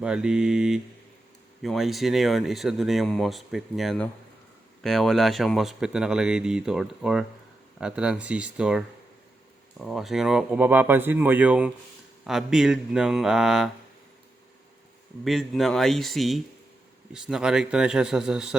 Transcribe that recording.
Bali, yung IC na yon is andun na yung MOSFET niya, no? Kaya wala siyang MOSFET na nakalagay dito or transistor. O, kasi kung mapapansin mo yung build ng IC is nakarekta na siya sa